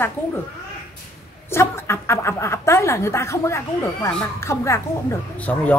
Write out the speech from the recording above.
Ra cứu được. Sóng ập ập ập ập tới là người ta không có ra cứu được, mà người ta không ra cứu không được. Sóng gió.